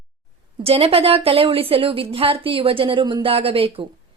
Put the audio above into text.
ಜನಪದ ಕಲೆ ಉಳಿಸಲು ವಿದ್ಯಾರ್ಥಿ ಯುವಜನರು ಮುಂದಾಗಬೇಕು.